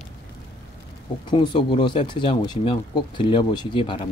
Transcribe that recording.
폭풍 속으로 세트장 오시면 꼭 들려보시기 바랍니다.